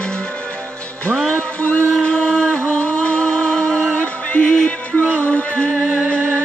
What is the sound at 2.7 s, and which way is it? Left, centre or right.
Music, left.